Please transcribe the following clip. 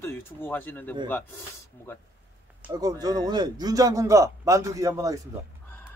또 유튜브 하시는데 네. 뭔가 아, 그럼 저는 오늘 윤장군과 만두기 한번 하겠습니다.